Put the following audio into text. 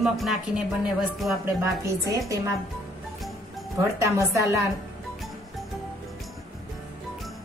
નમક નાખીને બંને વસ્તુ આપણે બાફી છે. તેમાં ભરતા મસાલા.